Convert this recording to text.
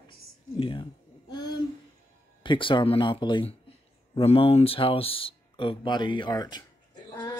Yeah. Pixar Monopoly. Ramon's House of Body Art.